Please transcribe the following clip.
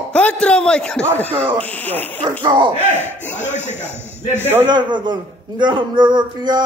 हट रे माई। हमरो रोटिया।